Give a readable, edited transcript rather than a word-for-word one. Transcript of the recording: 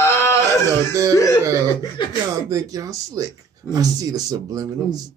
I know damn well y'all think y'all slick. I see the subliminals.